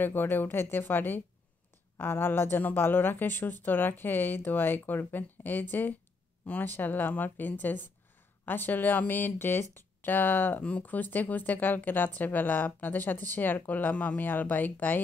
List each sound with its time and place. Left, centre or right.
0.0 s speech: left